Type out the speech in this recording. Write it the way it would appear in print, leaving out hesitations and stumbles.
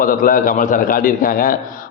கமல் சாரை காட்டியிருக்காங்க.